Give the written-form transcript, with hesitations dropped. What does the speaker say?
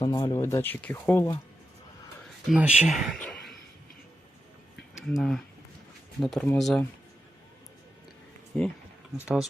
Встановлювати датчики Холла наші на тормоза. І осталось.